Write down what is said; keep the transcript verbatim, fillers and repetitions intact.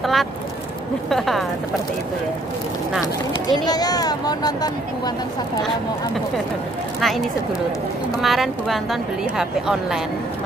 Telat. Seperti itu ya. Nah, ini saya mau nonton Bu Wanton Sagala mau unboxing. Nah, ini sedulur. Kemarin Bu Wanton beli H P online.